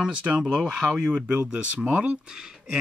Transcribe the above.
Comments down below how you would build this model.